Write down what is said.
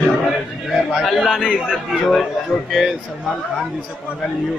अल्लाह ने इज्जत दी जो कि सलमान खान जी से पंगा लिए।